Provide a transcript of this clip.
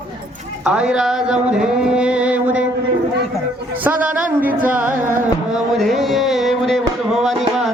आई राजा उधे उदे सदानंदीचा उधे उदे बोल भवानी.